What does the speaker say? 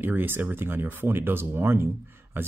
Erase everything on your phone. It does warn you. As